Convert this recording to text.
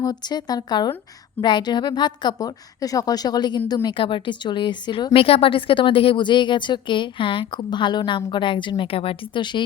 হচ্ছে তার কারণ ব্রাইডের হবে ভাত কাপড়। তো সকাল সকালে কিন্তু মেকআপ আর্টিস্ট চলে এসেছিলো। মেকআপ আর্টিস্টকে তোমরা দেখে বুঝেই গেছো কে, হ্যাঁ খুব ভালো নাম করা একজন মেকআপ আর্টিস্ট। তো সেই